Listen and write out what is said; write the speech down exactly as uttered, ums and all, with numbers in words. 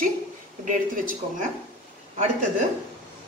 இப்படி எடுத்து வச்சுக்கோங்க. அடுத்தது.